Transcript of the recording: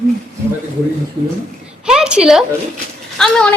হ্যাঁ ছিল। আমি অনেক।